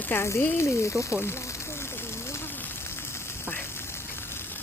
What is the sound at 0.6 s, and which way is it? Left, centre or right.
Speech, left.